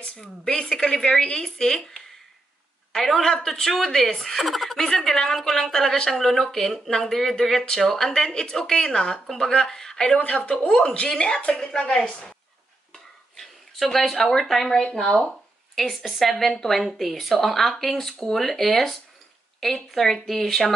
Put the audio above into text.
It's basically very easy. I don't have to chew this. Minsan kailangan ko lang talaga siyang lunukin ng dire-diretso. And then, it's okay na. Kumbaga, I don't have to... Oh, ang init! Saglit lang, guys. So, guys, our time right now is 7:20. So, ang aking school is 8:30 siya.